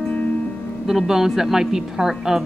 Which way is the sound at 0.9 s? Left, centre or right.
Centre.